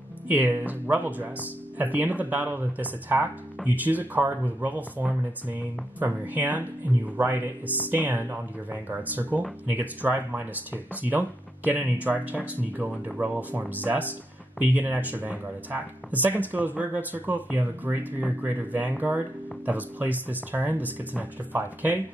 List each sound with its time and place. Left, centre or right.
0.3 s speech: right